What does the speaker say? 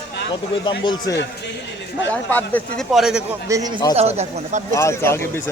কত করে দাম বলছে? ভাই, আমি পাট বেচতেছি, পরে দেখো বেশি বেশি তাহলে দেখবো না, পাট বেচতেছি। আচ্ছা, আগে বেচে।